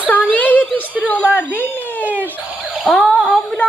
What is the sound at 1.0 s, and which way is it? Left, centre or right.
Speech, left.